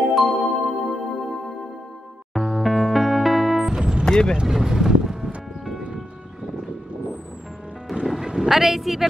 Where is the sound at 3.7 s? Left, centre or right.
Right.